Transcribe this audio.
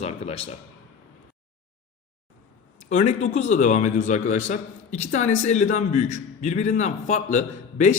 Arkadaşlar. Örnek 9'la devam ediyoruz arkadaşlar. İki tanesi 50'den büyük, birbirinden farklı 5.